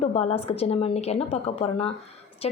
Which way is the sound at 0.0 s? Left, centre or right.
Left.